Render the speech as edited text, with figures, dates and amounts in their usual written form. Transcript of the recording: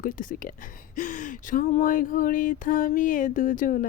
কইতেছি কে? সময় ঘড়ি থামিয়ে দুজন।